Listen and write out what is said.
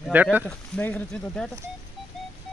30? 30, 29, 30.